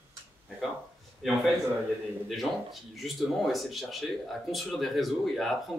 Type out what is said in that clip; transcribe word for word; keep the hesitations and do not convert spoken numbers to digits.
D'accord ? Et en fait, il y a des, des gens qui, justement, ont essayé de chercher à construire des réseaux et à apprendre.